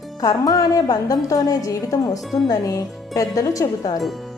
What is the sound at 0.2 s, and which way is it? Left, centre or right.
A woman's voice, left.